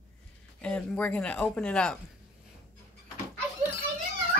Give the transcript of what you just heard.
And we're going to open it up. I don't know.